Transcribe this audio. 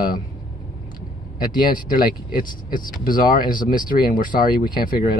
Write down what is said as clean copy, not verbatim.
At the end, they're like, it's bizarre and it's a mystery, and we're sorry we can't figure it